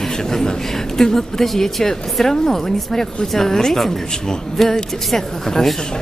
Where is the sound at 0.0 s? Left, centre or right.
Centre.